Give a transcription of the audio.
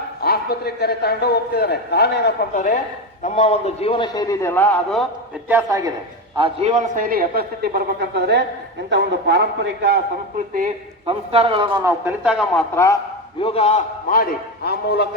ಆಸ್ಪತ್ರೆಗೆ ಕರೆ ತಗೊಂಡು ಹೋಗ್ತಿದ್ದಾರೆ. ಕಾರಣ ಏನಪ್ಪ ಅಂತಂದ್ರೆ, ನಮ್ಮ ಒಂದು ಜೀವನ ಶೈಲಿ ಇದೆಯಲ್ಲ, ಅದು ವ್ಯತ್ಯಾಸ ಆಗಿದೆ. ಆ ಜೀವನ ಶೈಲಿ ಯಥಾಸ್ಥಿತಿ ಬರ್ಬೇಕಂತಂದ್ರೆ ಇಂಥ ಒಂದು ಪಾರಂಪರಿಕ ಸಂಸ್ಕೃತಿ ಸಂಸ್ಕಾರಗಳನ್ನು ನಾವು ಕಲಿತಾಗ ಮಾತ್ರ ಯೋಗ ಮಾಡಿ ಆ ಮೂಲಕ.